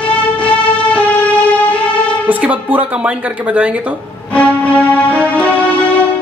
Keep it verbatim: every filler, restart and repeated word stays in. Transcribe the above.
उसके बाद पूरा कंबाइन करके बजाएंगे तो।